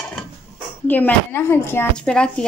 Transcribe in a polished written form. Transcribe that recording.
ये मैंने ना हल्की आंच पे रख दिया।